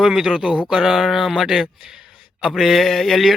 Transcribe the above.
હોય મિત્રો, તો હુકારા માટે આપણે એલિયટ.